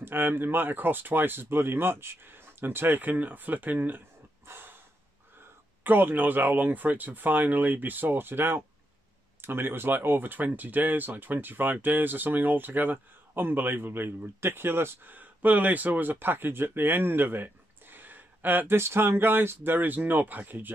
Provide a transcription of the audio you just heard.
It might have cost twice as bloody much and taken flipping God knows how long for it to finally be sorted out. I mean, it was like over 20 days, like 25 days or something altogether. Unbelievably ridiculous. But at least there was a package at the end of it. This time, guys, there is no package.